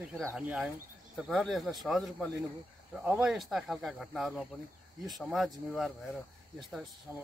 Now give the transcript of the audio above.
देखेर हामी आयौँ, तपाईँहरूले यसलाई सहज रूपमा लिनुभयो र अब यस्ता खालका घटनाहरूमा पनि यो समाज जिम्मेवार भएर यस्ता।